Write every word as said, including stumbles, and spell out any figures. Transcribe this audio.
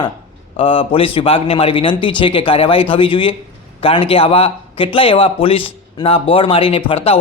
અ, police વિભાગને મારી વિનંતી છે કે કાર્યવાહી થવી જોઈએ, કારણ કે આવા કેટલાય એવા પોલીસના બોર્ડ મારીને ફરતા.